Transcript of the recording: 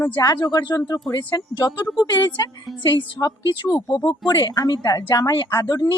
যা জোগাড় যন্ত্র করেছেন, যতটুকু পেরেছেন সেই সব কিছু উপভোগ করে আমি জামাই আদর নিয়ে।